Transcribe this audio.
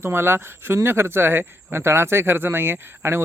तुम्हाला शून्य खर्च आहे आणि तणाचाही खर्च नाही आहे आणि.